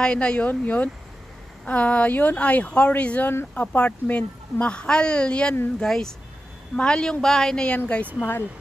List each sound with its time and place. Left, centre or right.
0.0 s a woman's voice: centre
8.2 s speech: left